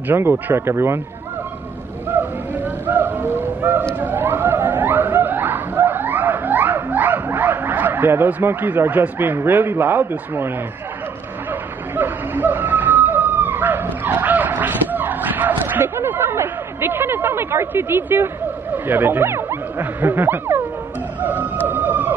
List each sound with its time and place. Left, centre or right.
0.1 s speech: right
2.1 s a sound: right
4.0 s snicker: right
11.9 s howl: right
14.0 s dog: right
21.2 s music: right